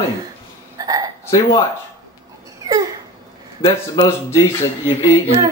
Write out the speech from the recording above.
See, watch. That's the most decent you've eaten.